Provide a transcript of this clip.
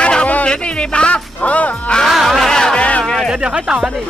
เดี๋ยวมึงเสีย40นะ เออ โอเค เดี๋ยวค่อยต่อกันอีก